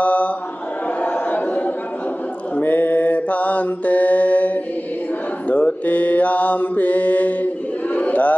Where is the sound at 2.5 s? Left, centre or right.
Left.